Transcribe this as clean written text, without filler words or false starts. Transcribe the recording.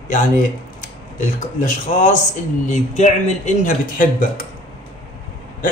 يعني الأشخاص اللي بتعمل انها بتحبك.